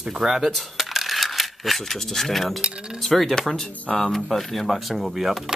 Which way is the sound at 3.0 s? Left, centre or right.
Centre.